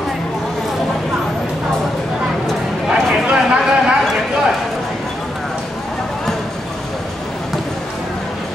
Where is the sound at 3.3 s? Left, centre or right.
Centre.